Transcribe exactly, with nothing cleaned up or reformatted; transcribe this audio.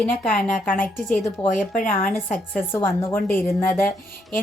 Connect ചെയ്ത് പോയപ്പോഴാണ് success വന്നുകൊണ്ടിരുന്നത്.